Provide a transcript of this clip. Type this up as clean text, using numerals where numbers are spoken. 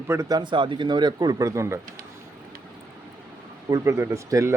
ഉൾപ്പെടുത്താൻ സാധിക്കുന്നവരെയൊക്കെ ഉൾപ്പെടുത്തുന്നുണ്ട്. സ്റ്റെല്ല.